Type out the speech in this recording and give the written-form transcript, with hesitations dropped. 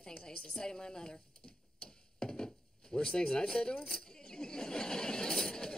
Things I used to say to my mother. Worse things than I've said to her?